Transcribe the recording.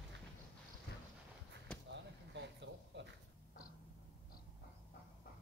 Dann ist bald trocken.